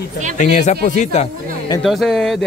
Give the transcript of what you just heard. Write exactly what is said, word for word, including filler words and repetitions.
En esa posita. Entonces...